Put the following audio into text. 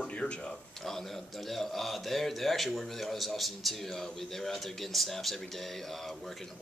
To your job. Oh, no doubt. They actually worked really hard this offseason too. They were out there getting snaps every day, working.